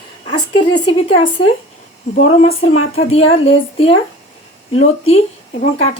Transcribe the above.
আজকের রেসিপিতে আছে বড় মাছের মাথা দিয়া, লেজ দিয়া, লতি এবং কাঁঠাল।